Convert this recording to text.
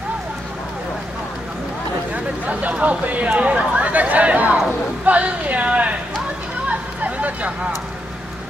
在讲啊。